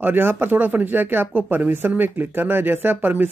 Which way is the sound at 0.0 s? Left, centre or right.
Right.